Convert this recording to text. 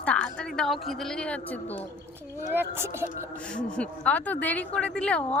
তাড়াতাড়ি দাও, খিদে লেগে যাচ্ছে তো। অত দেরি করে দিলে।